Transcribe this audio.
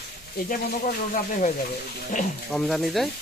এটা মনে করেন রোজাতে হয়ে যাবে। রমজান ঈদে।